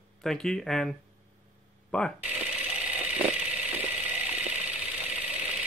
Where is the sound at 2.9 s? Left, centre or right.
Right.